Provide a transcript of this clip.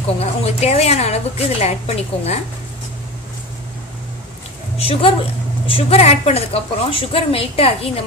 உங்களுக்கு தேவையான அளவுக்கு இதில் ஆட் பண்ணிக்கோங்க. சுகர் ஆட் பண்ணதுக்கப்புறம் சுகர் மெல்ட் ஆகி இந்த